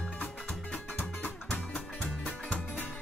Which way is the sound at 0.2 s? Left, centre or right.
Left.